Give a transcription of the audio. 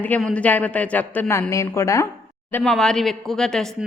అందుకే ముందు జాగ్రత్తగా చెప్తున్నాను నేను కూడా. అదే మా వారు ఇవి ఎక్కువగా తెస్తున్నారు.